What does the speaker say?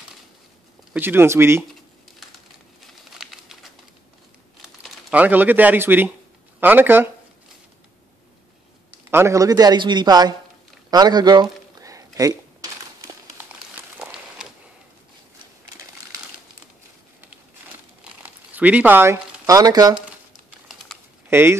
What you doing, sweetie? Annika, look at Daddy, sweetie. Annika. Annika, look at Daddy, sweetie pie. Annika, girl. Hey. Sweetie pie. Annika. Hey.